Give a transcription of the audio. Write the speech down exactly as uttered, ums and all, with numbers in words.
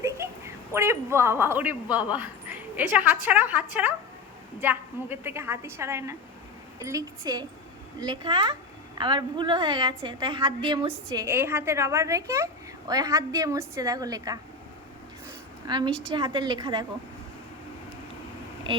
দেখি, ওরে বাবা, ওরে বাবা, এসে হাত ছাড়াও, হাত ছাড়াও, যা মুখের থেকে হাতই ছাড়ায় না। লিখছে লেখা, আবার ভুলও হয়ে গেছে, তাই হাত দিয়ে মুছছে। এই হাতে রবার রেখে ওই হাত দিয়ে মুছছে। দেখো লেখা, আর মিষ্টির হাতের লেখা দেখো। এই।